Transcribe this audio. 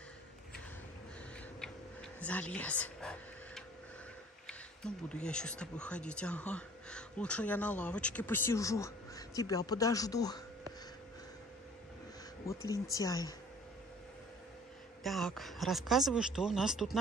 Залез. Ну, буду я еще с тобой ходить, ага. Лучше я на лавочке посижу, тебя подожду. Вот лентяй. Так, рассказываю, что у нас тут на